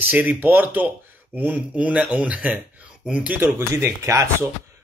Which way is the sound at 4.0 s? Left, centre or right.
Right.